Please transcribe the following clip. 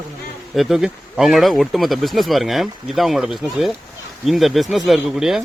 தூக்கு. அவங்களோட ஒட்டுமொத்த பிஸ்னஸ் பாருங்க. இதுதான் அவங்களோட பிஸ்னஸ். இந்த பிஸ்னஸ்ல இருக்கக்கூடிய.